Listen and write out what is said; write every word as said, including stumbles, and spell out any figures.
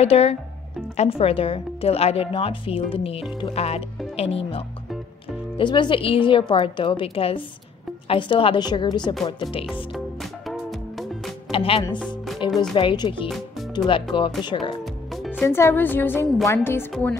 Further and further till I did not feel the need to add any milk. This was the easier part though, because I still had the sugar to support the taste. And hence, it was very tricky to let go of the sugar. Since I was using one teaspoon